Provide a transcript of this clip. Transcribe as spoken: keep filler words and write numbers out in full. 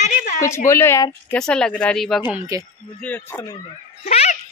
कुछ बोलो यार, कैसा लग रहा रीवा घूम के? मुझे अच्छा नहीं लगा।